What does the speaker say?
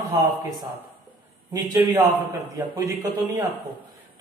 Half के साथ, नीचे भी हाफ कर दिया, कोई दिक्कत तो नहीं है आपको।